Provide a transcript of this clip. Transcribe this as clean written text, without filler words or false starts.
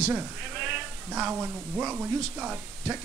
Now, when you start taking